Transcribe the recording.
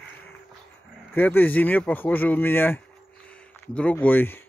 К этой зиме, похоже, у меня другой.